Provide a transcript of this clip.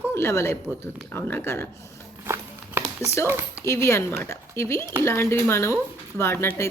Level అయిపోతుంది, అవునా కదా? సో ఇవి అన్నమాట. ఇవి ఇలాంటివి మనం వాడినట్టయితే.